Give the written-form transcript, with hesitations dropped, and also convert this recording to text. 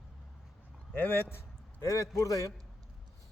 Evet. Evet, buradayım.